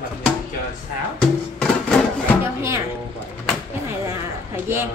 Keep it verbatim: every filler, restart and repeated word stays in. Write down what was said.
Cho sáu. Vô ha. Cái này là thời gian.